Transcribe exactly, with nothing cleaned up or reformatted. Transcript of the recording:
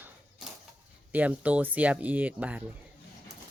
เตรียมโตเสียบอีกบาดนี้